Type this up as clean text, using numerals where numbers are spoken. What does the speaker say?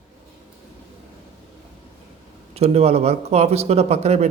చూడండి, వాళ్ళ work office కూడా పక్కనే.